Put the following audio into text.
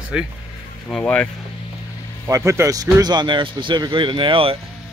See? To my wife. Well, I put those screws on there specifically to nail it.